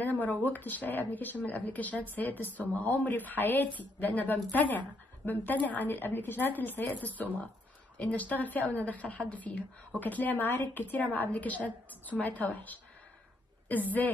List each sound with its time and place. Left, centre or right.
0.0 s speech: left